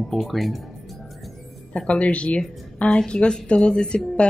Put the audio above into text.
Um pouco ainda. Tá com alergia. Ai, que gostoso esse pão.